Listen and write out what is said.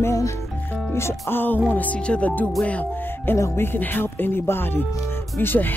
Amen. We should all want to see each other do well. And if we can help anybody, we should.